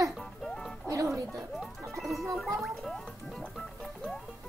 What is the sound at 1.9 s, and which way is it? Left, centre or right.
Music, centre.